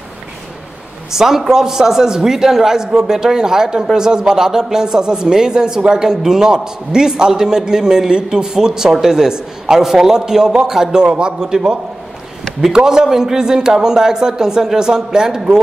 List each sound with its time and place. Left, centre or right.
1.1 s speech: centre